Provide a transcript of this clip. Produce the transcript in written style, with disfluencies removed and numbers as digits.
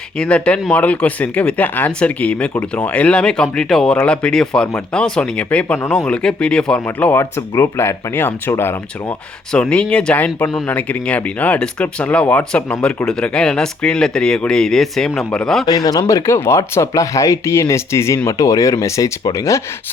இந்த 10 மாடல் கொஸ்டினுக்கு with answer கீயுமே கொடுத்துருவோம். எல்லாமே கம்ப்ளீட்டாக ஓவராலாக பிடிஎஃப் ஃபார்மேட் தான். ஸோ நீங்கள் பே பண்ணணும், உங்களுக்கு பிடிஎஃப் ஃபார்மேட்டில் வாட்ஸ்அப் குரூப்பில் ஆட் பண்ணி அமுச்சு விட ஆரம்பிச்சிருவோம். ஸோ நீங்கள் ஜாயின் பண்ணணும்னு நினைக்கிறீங்க அப்படின்னா டிஸ்கிரிப்ஷனில் வாட்ஸ்அப் நம்பர் கொடுத்துருக்கேன். இல்லைனா ஸ்க்ரீனில் தெரியக்கூடிய இதே சேம் நம்பர் தான். இந்த நம்பருக்கு வாட்ஸ்அப்பில் ஹை டிஎன்எஸ்டிசின்னு மட்டும் ஒரே ஒரு மெசேஜ் போடுங்க.